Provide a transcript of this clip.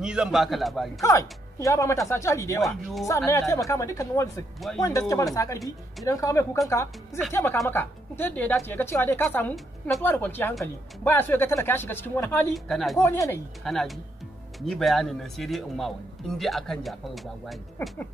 Ni zan baka labari. Kai, ya ba matasa jari da yawa. Sannan ya Wayyo Allah. taimaka ma dukkanin wanda suke marasa ƙarfi. Idan ka mai kukanka, zai taimaka maka ta yadda ya dace, ya ga cewa dai ka samu natsuwa da kwanciyar hankali. Baya so ya ga talaka ya shiga cikin wani hali ko Kana ji? wani yanayi. Kana ji? Ni bayanin nan sai dai in ma wani, in dai akan Jafaru Gwagwa ne.